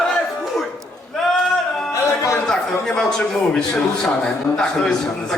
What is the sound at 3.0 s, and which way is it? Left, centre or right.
A man's voice, centre.